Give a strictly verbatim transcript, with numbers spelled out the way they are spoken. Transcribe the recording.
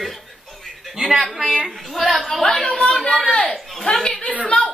You not playing? Hold up. Why you want none? Come get this smoke.